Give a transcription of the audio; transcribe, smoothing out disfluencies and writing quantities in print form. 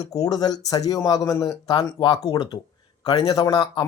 കൂടുതൽ സജീവമാകുമെന്ന് താൻ വാക്കുകൊടുത്തു. കഴിഞ്ഞ തവണ.